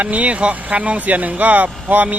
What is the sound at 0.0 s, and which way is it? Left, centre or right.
Speech, right.